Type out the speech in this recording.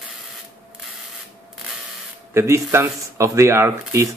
The distance of the arc is